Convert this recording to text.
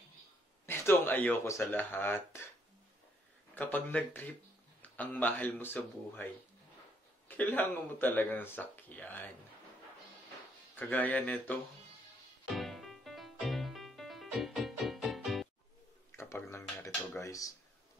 Ito ang ayoko sa lahat. Kapag nag-trip ang mahal mo sa buhay, kailangan mo talagang sakyan. Kagaya nito. Kapag nangyari to, guys,